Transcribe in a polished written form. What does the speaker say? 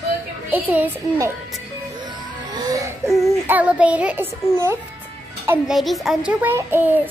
It is mate. Elevator is lift, and ladies' underwear is.